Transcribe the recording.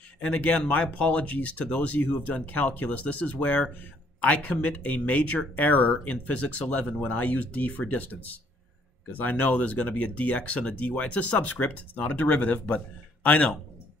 And again, my apologies to those of you who have done calculus. This is where I commit a major error in Physics 11 when I use d for distance, because I know there's going to be a dx and a dy. It's a subscript. It's not a derivative, but I know.